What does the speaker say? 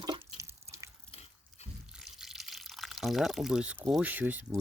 Але обов'язково щось буде.